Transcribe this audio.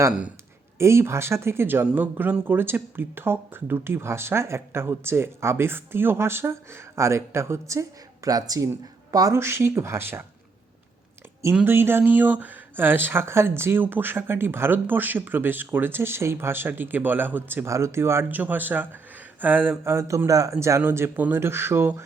এই ভাষা থেকে জন্মগ্রহণ করেছে পৃথক দুটি ভাষা, একটা হচ্ছে আবেস্তীয় ভাষা আর একটা হচ্ছে প্রাচীন পারসিক ভাষা। ইন্দো ইরানীয় শাখার যে উপশাখাটি ভারতবর্ষে প্রবেশ করেছে সেই ভাষাটিকে বলা হচ্ছে ভারতীয় আর্য ভাষা। তোমরা জানো যে 1500